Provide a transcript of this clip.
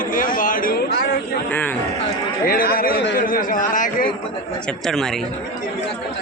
వాడు. చెప్తాడు మరి.